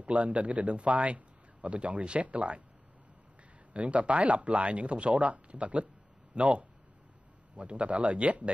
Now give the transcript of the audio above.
Lên trên cái trình đơn file và tôi chọn reset trở lại. Để chúng ta tái lập lại những thông số đó, chúng ta click no và chúng ta trả lời yes để.